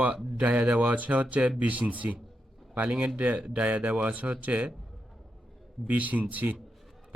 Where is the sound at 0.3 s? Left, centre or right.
Right.